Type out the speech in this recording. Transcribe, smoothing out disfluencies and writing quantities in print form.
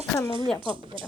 Kanalı yapabilirim.